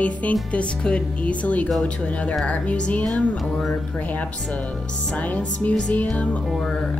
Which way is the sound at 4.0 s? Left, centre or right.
Left.